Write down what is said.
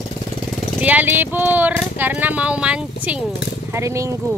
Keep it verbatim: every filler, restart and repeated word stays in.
Dia libur karena mau mancing hari Minggu.